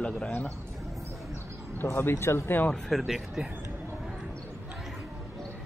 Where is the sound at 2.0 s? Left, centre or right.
Left.